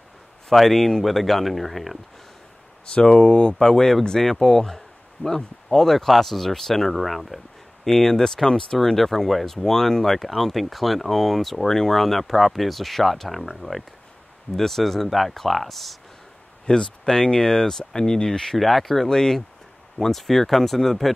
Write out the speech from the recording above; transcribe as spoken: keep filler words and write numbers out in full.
fighting with a gun in your hand. So by way of example, well, all their classes are centered around it. And this comes through in different ways. One, like I don't think Clint owns or anywhere on that property is a shot timer. Like this isn't that class. His thing is, I need you to shoot accurately. Once fear comes into the picture,